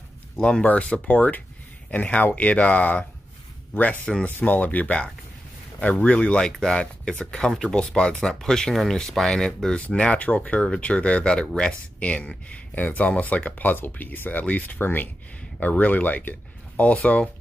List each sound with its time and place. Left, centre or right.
0.4 s speech: centre
6.5 s speech: centre